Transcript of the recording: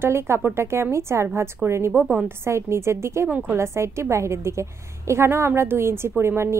Totally কাপড়টাকে আমি চার ভাঁজ করে নিব, বন্ধ সাইড নিচের দিকে এবং খোলা সাইডটি বাইরের দিকে। এখানেও আমরা 2 ইঞ্চি পরিমাণ নিয়ে।